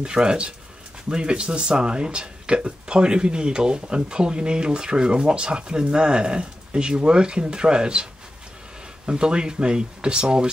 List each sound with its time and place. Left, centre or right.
0.0 s speech: right